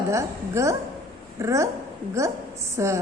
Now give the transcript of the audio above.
ಗ ರ ಗ ಸ.